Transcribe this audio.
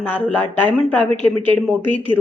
Narola diamond private limited, Mobhi.